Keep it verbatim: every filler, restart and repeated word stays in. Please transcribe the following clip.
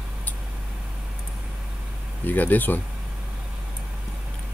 You got this one.